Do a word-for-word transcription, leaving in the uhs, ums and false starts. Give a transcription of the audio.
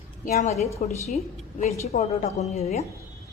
यामध्ये थोडीशी वेलची पावडर टाकून घेऊया.